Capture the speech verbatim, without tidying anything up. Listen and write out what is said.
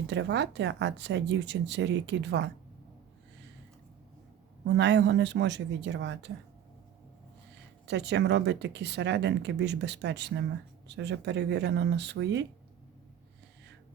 Відривати, а це дівчинці рік і два, вона його не зможе відірвати. Це чим робить такі серединки більш безпечними. Це вже перевірено на своїй.